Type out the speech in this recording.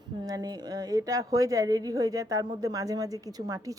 মানে এটা হয়ে যায়, রেডি হয়ে যায়, তার মধ্যে মাঝে মাঝে কিছু মাটি।